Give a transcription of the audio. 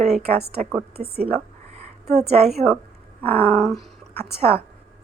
এই কাজটা করতেছিল। তো যাই হোক, আচ্ছা।